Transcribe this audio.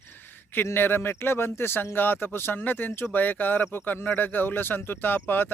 కిన్నెర మెట్ల బంతి సంగాతపు సన్నతించు భయకారపు కన్నడ గౌల సంతు తాపాత.